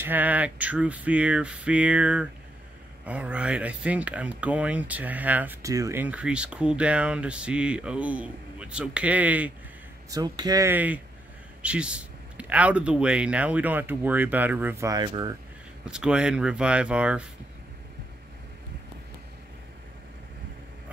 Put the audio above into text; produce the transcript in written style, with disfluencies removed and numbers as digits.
Attack, True Fear, Fear. Alright, I think I'm going to have to increase cooldown to see. Oh, it's okay. It's okay. She's out of the way. Now we don't have to worry about a reviver. Let's go ahead and revive Arf.